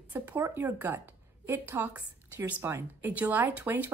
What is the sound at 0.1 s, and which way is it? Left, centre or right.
A woman's voice, right.